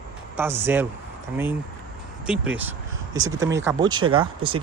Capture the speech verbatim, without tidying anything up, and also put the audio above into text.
Tá zero. Também não tem preço. Esse aqui também acabou de chegar. Pensei